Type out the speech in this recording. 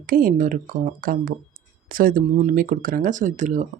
இன்னொரு combo. So இது மூணுமே கொடுக்குறாங்க. ஸோ இதில்.